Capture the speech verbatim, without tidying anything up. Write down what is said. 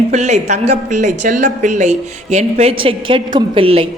பிள்ளை, தங்கப்பிள்ளை, செல்ல பிள்ளை, என் பேச்சை கேட்கும் பிள்ளை.